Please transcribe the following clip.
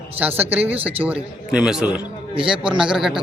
ಶಾಸಕರಿಗೆ, ಸಚಿವರಿಗೆ. ನಿಮ್ಮ ಹೆಸರು? ವಿಜಯಪುರ ನಗರ ಘಟಕ.